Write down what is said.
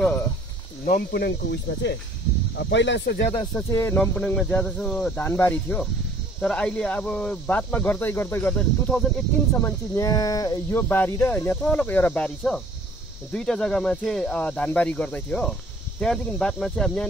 नमपुनाङको उयसमा चाहिँ पहिला जस्तो ज्यादा जस्तो चाहिँ नमपुनाङमा ज्यादा जस्तो धानबारी थियो, तर अहिले अब बादमा गर्दै गर्दै गर्दै 2018सम्म चाहिँ यहाँ यो बारी र यहाँ तलको एउटा बारी छ, दुईवटा जग्गामा चाहिँ धानबारी गर्दै थियो। त्यहाँदेखि बादमा चाहिँ अब यहाँ।